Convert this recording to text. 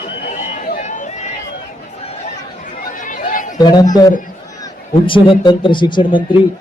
त्यानंतर उच्च व तंत्र शिक्षण मंत्री.